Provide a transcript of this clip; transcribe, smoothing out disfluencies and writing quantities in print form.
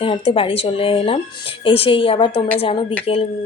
হাঁটতে বাড়ি চলে এলাম। এসেই আবার তোমরা জানো বিকেল।